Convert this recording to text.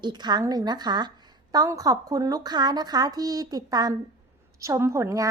อีกครั้งหนึ่งนะคะ ต้องขอบคุณลูกค้านะคะที่ติดตาม ชมผลงาน